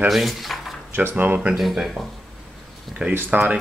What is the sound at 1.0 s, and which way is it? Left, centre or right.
Speech, right.